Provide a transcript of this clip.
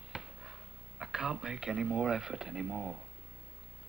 I can't make any more effort anymore.